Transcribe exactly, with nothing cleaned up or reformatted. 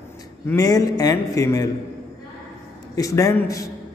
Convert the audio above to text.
Male and female. Students.